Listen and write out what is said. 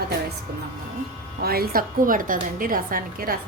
వేసుకుందాం మనం. ఆయిల్ తక్కువ పడుతుందండి రసానికి. రసం.